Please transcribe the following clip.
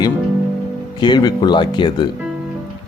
கேள்விக்குள்ளாக்கியது.